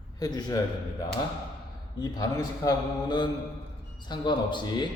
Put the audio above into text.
해주셔야 됩니다. 이 반응식하고는 상관없이.